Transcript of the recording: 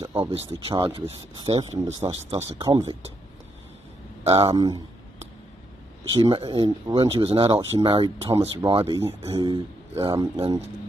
Obviously charged with theft and was thus a convict. When she was an adult, she married Thomas Reiby, who and